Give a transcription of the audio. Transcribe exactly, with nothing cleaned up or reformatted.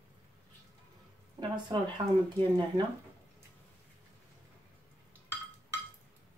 نعصروا الحامض ديالنا هنا.